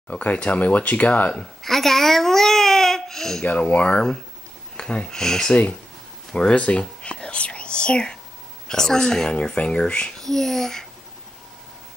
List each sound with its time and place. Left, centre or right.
0.1 s speech: left
1.6 s a child's voice: centre
3.4 s speech: left
5.5 s speech: left
10.1 s speech: centre